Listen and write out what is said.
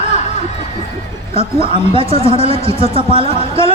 काकू, आंब्याच्या झाडाला चिचाचा पाला. कल.